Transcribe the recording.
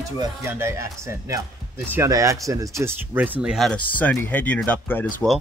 To a Hyundai Accent. Now, this Hyundai Accent has just recently had a Sony head unit upgrade as well.